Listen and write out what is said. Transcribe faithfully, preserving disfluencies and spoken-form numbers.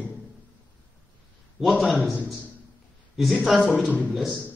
What time is it? Is it time for you to be blessed?